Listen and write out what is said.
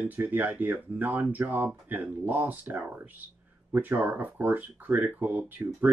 Into the idea of nonjob and lost hours, which are, of course, critical to